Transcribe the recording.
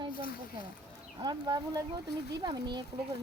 জন্ম কেন? আমার বাবু লাগবে, তুমি দিবা, আমি নিয়ে কুলো করে।